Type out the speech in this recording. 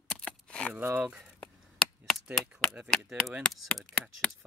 Your log, your stick, whatever you're doing, so it catches fire.